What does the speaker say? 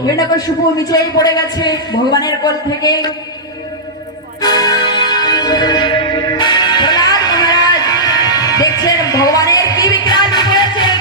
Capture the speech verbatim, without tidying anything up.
হিরণ্যকশিপু নিচেই পড়ে গেছে ভগবানের কোল থেকে। প্রহ্লাদ মহারাজ দেখছেন ভগবানের কি বিকরাল রূপ হয়েছে।